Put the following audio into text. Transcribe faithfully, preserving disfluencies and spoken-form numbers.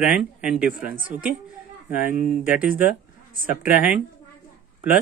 And difference. Okay, and that is the subtrahend.